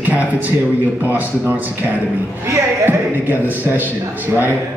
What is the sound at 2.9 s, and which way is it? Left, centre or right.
A man's voice, right.